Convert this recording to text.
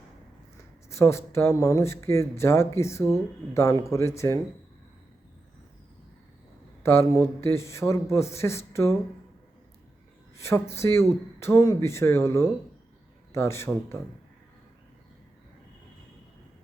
স্রষ্টা মানুষকে যা কিছু দান করেছেন তার মধ্যে সর্বশ্রেষ্ঠ, সবচেয়ে উত্তম বিষয় হলো তার সন্তান।